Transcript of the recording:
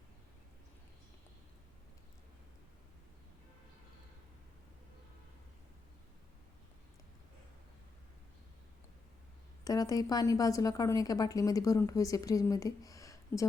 तर आता हे पाणी बाजूला काढून एका बाटलीमध्ये भरून ठेवायचे फ्रीजमध्ये.